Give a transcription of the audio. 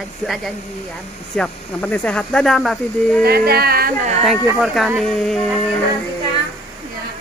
Kita janjian. Siap. Yang penting sehat. Dadah, Mbak Vidi. Dadah, Mbak. Thank you for coming. Ya.